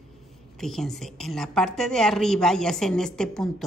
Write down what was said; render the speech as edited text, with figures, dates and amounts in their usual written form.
Fíjense, en la parte de arriba, ya sea en este punto